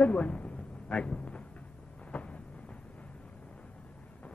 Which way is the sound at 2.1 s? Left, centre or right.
Left.